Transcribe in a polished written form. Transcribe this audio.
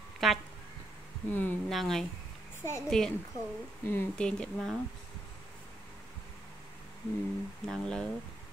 កាច់ហ្នឹងហើយ ទាញ ទាញចិត្តមកឡើងលើ។